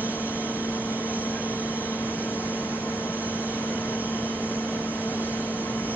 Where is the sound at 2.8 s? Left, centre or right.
Left.